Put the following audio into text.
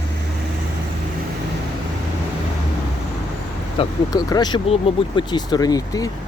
Так, ну краще було б, мабуть, по тій стороні йти.